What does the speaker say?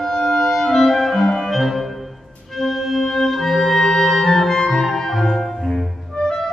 (no speech)